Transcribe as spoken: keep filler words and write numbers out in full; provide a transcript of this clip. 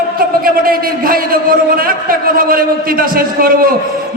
বক্তব্যকে মোটেই দীর্ঘায়িত করবো না, একটা কথা বলে বক্তৃতা শেষ করব।